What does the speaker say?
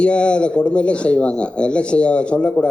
செய்யாத கொடுமையெல்லாம் செய்வாங்க. எல்லாம் செய்ய சொல்லக்கூடாது.